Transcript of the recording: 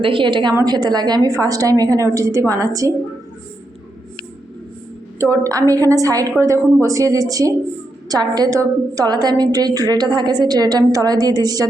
দেখি এটা কেমন খেতে লাগে। আমি ফার্স্ট টাইম এখানে ওটিজিতে বানাচ্ছি। তো আমি এখানে সাইড করে দেখুন বসিয়ে দিচ্ছি চারটে। তো তলাতে আমি যে ট্রেটা থাকে সেই ট্রেটা আমি তলায় দিয়ে দিচ্ছি।